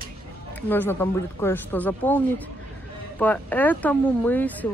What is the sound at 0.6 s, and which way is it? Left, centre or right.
Speech, centre.